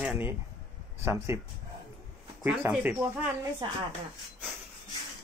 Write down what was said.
อันนี้30ควิก30 กลัวผ้าไม่สะอาดอ่ะ